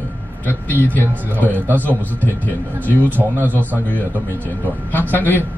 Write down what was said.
就第一天之后。对，但是我们是天天的，几乎从那时候3个月都没间断。啊，3个月。